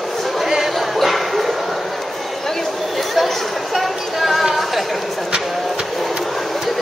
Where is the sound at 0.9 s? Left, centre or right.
Centre.